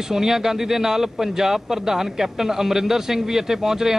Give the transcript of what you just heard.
سونیا گاندھی دے نال پنجاب پردھان کیپٹن امریندر سنگھ وی ایتھے پہنچ رہے۔